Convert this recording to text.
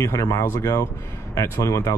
1,500 miles ago at 21,000.